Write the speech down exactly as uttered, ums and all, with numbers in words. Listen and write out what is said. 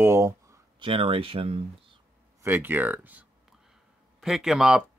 Generations figures. Pick him up.